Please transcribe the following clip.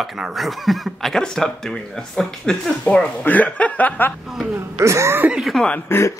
In our room. I got to stop doing this. This is horrible. Oh no. Come on.